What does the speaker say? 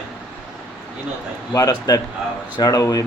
એ નો થાય. વારસદાર જાળવવું.